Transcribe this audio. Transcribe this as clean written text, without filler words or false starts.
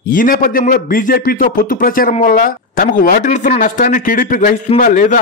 ఈ నేపథ్యంలో బీజేపీతో పొత్తు ప్రచారం వల్ల తమకు వాటిల్లుతున్న నష్టాన్ని టీడీపీ గ్రహిస్తుందా లేదా?